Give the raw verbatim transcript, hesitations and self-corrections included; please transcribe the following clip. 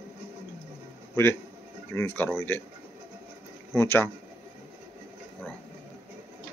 おいで。自分からおいで。もーちゃん。ほら。